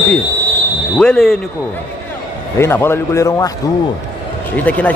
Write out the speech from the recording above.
Do Helênico. Vem na bola ali o goleirão Arthur. Ajeita aqui na